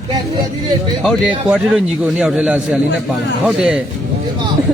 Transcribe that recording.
ဟုတ်တယ်ကွာတီတို့ညီကိုနှစ်ယောက်တည်းလားဆရာလေးနဲ့ပါလာဟုတ်တယ်။